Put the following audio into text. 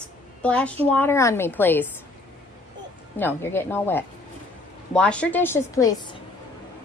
Splashing water on me, please. No, you're getting all wet. Wash your dishes, please.